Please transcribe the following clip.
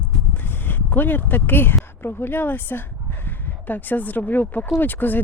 Колір такий, прогулялася. Так, зараз зроблю упаковочку.